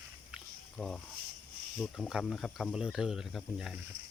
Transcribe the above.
ก็ รูดคำๆนะครับคำเบลเลอร์เทอร์เลยนะครับคุณยายนะครับ